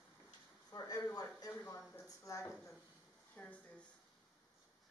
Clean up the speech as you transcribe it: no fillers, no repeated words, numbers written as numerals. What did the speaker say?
For everyone that's black and that hears this.